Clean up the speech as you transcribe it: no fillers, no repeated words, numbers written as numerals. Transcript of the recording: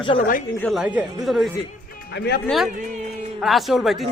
ইনশাল্লাহ ভাই, ইনশাল্লাহ। এই যে দুজন হয়েছি, আমি, আপনি আর আসল ভাই, তিন।